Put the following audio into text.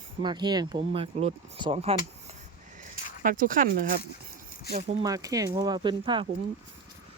มักแรงผมมักรถสองคัน มักทุกคันนะครับ แต่ผมมักแรงเพราะว่าเพิ่นพาผม